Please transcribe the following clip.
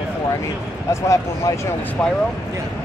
Before. I mean, that's what happened with my channel with Spyro. Yeah.